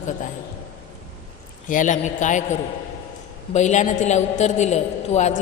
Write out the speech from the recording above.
आहेत. याला मी काय करू? बैलानं तिला उत्तर दिलं, तू.